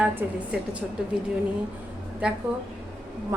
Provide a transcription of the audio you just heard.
চলে এসেছি একটা ছোট্ট ভিডিও নিয়ে। দেখো।